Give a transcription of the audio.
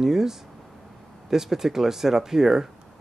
Use this particular setup here.